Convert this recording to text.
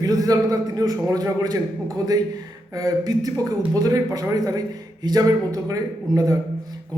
বিরোধী দলনেতা তিনিও সমালোচনা করেছেন মুখ্যমন্ত্রী পিতৃপক্ষে উদ্বোধনের পাশাপাশি তার এই হিজাবের মতো করে ওড়না দেওয়ার।